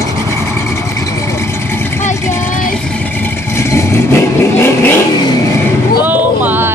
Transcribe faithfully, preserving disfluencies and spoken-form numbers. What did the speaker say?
Hi guys. Oh my.